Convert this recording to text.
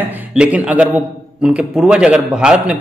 लेकिन अगर वो उनके पूर्वज अगर भारत में।